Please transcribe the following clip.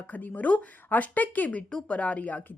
ಖದೀಮರು ಅಷ್ಟಕ್ಕೆ ಬಿಟ್ಟು ಪರಾರಿಯಾಗಿದ್ದಾರೆ.